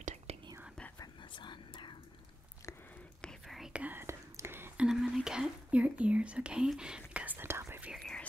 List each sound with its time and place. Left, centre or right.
1.4 s whispering: left
3.4 s whispering: centre
3.7 s whispering: centre
4.0 s whispering: right
4.7 s speech: centre
7.4 s whispering: right
8.0 s whispering: centre